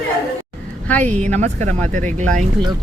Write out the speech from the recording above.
Hi, ನಮಸ್ಕಾರ ಮಾತೆರೆಗ್ಲ. ಎಂಕ್ಲು.